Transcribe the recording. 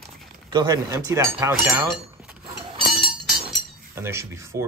Go ahead and empty that pouch out, and there should be 4